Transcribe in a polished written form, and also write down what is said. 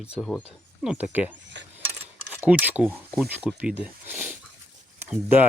Це год. Ну, таке. В кучку, кучку піде. Да.